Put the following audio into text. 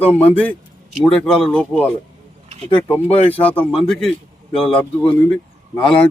మంది 3 ఎకరాల లోపు వాళ్ళు, అంటే 90% మందికి ఇలా లబ్ధి పొందింది. నాలాంటి.